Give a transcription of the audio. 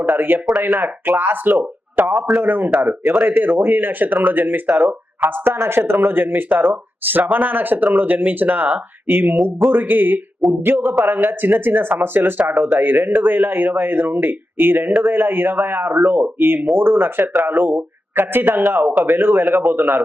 ఉంటారు. ఎప్పుడైనా క్లాస్ లో టాప్ లోనే ఉంటారు. ఎవరైతే రోహిణి నక్షత్రంలో జన్మిస్తారో, హస్త నక్షత్రంలో జన్మిస్తారో, శ్రవణ నక్షత్రంలో జన్మించిన ఈ ముగ్గురికి ఉద్యోగ పరంగా చిన్న చిన్న సమస్యలు స్టార్ట్ అవుతాయి. 2025 నుండి ఈ 2026లో ఈ మూడు నక్షత్రాలు ఖచ్చితంగా ఒక వెలుగు వెలగబోతున్నారు.